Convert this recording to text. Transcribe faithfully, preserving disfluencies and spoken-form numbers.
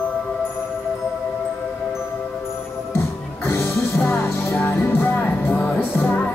Christmas lights shining bright, what a sight.